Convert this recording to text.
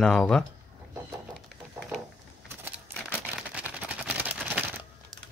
होगा।